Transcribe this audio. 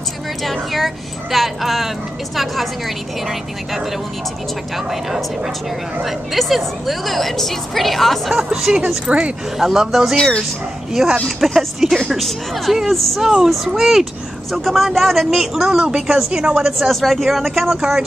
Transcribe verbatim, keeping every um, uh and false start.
Tumor down here that um, it's not causing her any pain or anything like that, but it will need to be checked out by an outside veterinarian. But this is Lulu, and she's pretty awesome. She is great. I love those ears. You have the best ears. Yeah. She is so sweet. So come on down and meet Lulu, because you know what it says right here on the kennel card.